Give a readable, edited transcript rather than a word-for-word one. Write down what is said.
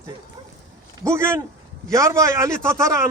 Bugün Yarbay Ali Tatar'ı.